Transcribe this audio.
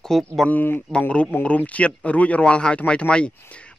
ខួបបុណ្យបង្រួបបង្រួមជាតិរួចរាល់ហើយថ្មីថ្មី។